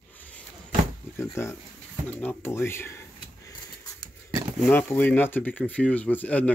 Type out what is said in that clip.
Look at that. Monopoly. Monopoly, not to be confused with Edna